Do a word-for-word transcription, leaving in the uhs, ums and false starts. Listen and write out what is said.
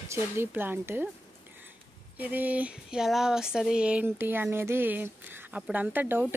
Cherry plant. ఇది ఎలా వస్తుంది ఏంటి అనేది అప్పుడంతా డౌట్.